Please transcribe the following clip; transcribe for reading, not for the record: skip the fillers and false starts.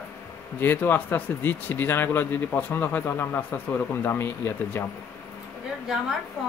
যেহেতু আস্তে আস্তে দিচ্ছি, ডিজাইনারগুলো যদি পছন্দ হয় তাহলে আমরা আস্তে আস্তে ওরকম দামি ইয়াতে যাব। এটার জামার।